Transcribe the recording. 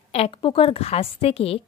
এক প্রকার ঘাস থেকে।